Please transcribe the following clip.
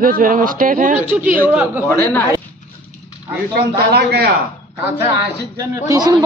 State है। छुट्टी। Tuition चला गया। टिउसन।